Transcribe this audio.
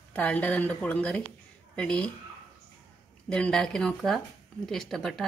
താളിന്റെ തണ്ട് പുളിങ്കറി റെഡി. ഇതുണ്ടാക്കി നോക്കുക. എന്നിട്ട് ഇഷ്ടപ്പെട്ട.